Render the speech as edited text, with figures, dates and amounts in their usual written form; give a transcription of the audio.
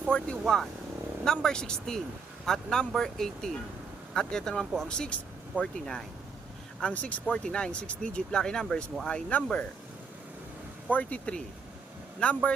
41, number 16, at number 18. At ito naman po ang 649. Ang 649, 6-digit lucky numbers mo ay number 43, number